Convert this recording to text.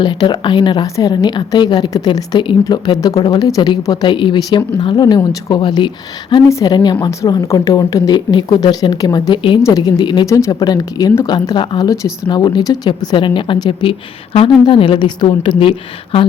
Letter ఆయన రాశారని అత్తయ్య గారికి తెలిస్తే ఇంట్లో పెద్ద గొడవలే జరిగిపోతాయి. ఈ విషయం నాలోనే ఉంచుకోవాలి అని శరణ్య మనసులో అనుకుంటూ ఉంటుంది. నీకు దర్శన్కి మధ్య ఏం జరిగింది? నిజం చెప్పడానికి ఎందుకు అంతలా ఆలోచిస్తున్నావు? నిజం చెప్పు శరణ్య అని చెప్పి ఆనంద నిలదీస్తూ ఉంటుంది. ఆ